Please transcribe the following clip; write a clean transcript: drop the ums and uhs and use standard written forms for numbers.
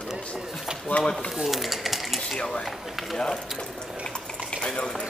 Well, I went to school near UCLA. Yeah. I know the